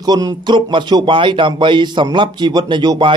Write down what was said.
គន់គ្រប់មធ្យោបាយដើម្បីសម្លាប់ជីវិតនយោបាយ។